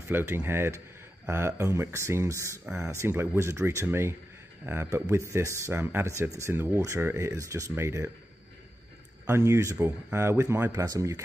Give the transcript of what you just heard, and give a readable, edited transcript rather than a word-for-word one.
Floating head, Ohmic seems like wizardry to me, but with this additive that's in the water, it has just made it unusable. With MyPlasm, you